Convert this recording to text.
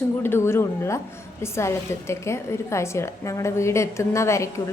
കൂടി ദൂരമുള്ള ഒരു സ്ഥലത്തേക്ക് ഒരു കാഴ്ചകൾ, ഞങ്ങളുടെ വീട് എത്തുന്ന വരയ്ക്കുള്ള.